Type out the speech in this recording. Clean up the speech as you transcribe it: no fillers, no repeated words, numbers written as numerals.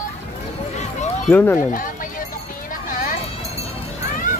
เรื่องนั่นเลย มายืนตรงนี้นะคะ